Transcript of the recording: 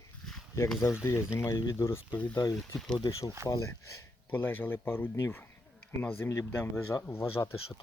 Як завжди, я знімаю відео, розповідаю, ті плоди, що впали, полежали пару днів на землі, будемо вважати, що то.